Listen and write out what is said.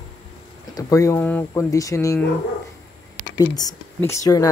Ito po yung conditioning feeds mixture.